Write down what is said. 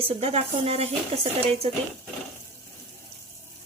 सुद्धा दाखवणार आहे कसं करायचं ते.